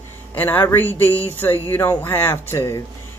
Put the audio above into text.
And I read these so you don't have to.